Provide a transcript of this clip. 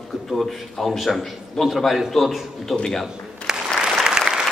Que todos almejamos. Bom trabalho a todos, muito obrigado.